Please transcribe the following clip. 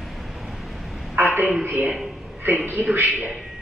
Atenție! Se închid ușile.